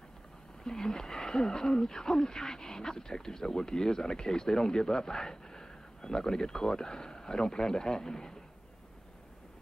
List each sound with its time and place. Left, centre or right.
0.7 s speech: centre